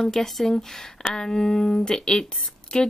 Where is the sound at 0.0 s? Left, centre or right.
Centre.